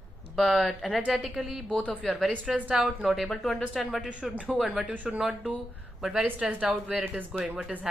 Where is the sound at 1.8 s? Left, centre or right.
Left.